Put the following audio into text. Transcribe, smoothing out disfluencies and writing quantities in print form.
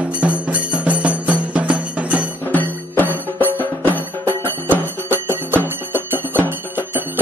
(no speech)